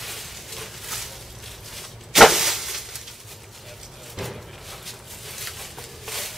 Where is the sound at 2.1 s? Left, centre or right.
Centre.